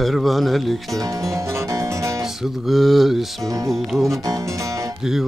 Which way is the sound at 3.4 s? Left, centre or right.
Right.